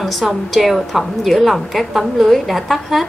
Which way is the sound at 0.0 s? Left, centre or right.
Centre.